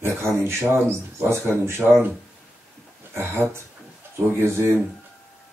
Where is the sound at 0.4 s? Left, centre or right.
Right.